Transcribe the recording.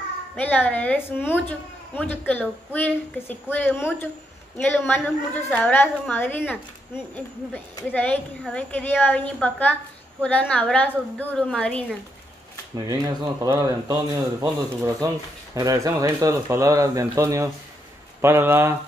Me le agradezco mucho, mucho que lo cuide, que se cuide mucho. Y le mando muchos abrazos, madrina. Saber qué día va a venir para acá, por dar un abrazo duro, madrina. Muy bien, esas son las palabras de Antonio, desde el fondo de su corazón. Agradecemos ahí todas las palabras de Antonio para la